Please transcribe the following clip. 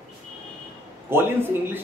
Collins English.